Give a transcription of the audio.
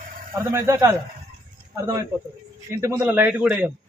అర్థమైందా కాదా? అర్థమైపోతుంది. ఇంటి ముందర లైట్ కూడా వేయం.